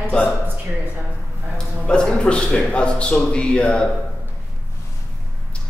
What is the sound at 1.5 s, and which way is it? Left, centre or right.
A man's voice, centre.